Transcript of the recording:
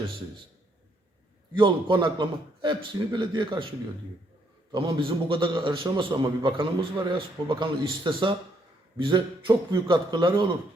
Yol, konaklama hepsini belediye karşılıyor diyor. Tamam, bizim bu kadar karşılamasın ama bir bakanımız var ya, Spor Bakanlığı istese bize çok büyük katkıları olur.